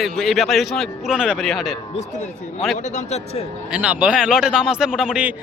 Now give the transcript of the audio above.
এই ব্যাপারী হচ্ছে অনেক পুরনো ব্যাপারী হাটের। বুঝতে পেরেছি। অনেক দাম চাচ্ছে। না, হ্যাঁ, লটে দাম আছে মোটামুটি।